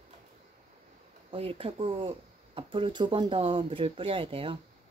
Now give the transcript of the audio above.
이렇게 하고 앞으로 두 번 더 물을 뿌려야 돼요.